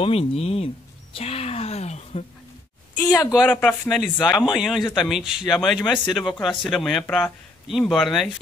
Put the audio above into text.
Ô menino, tchau. E agora pra finalizar, amanhã exatamente, amanhã de manhã cedo, eu vou acordar cedo amanhã pra ir embora, né?